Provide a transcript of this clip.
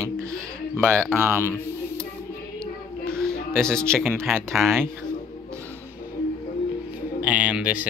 But this is chicken pad thai, and this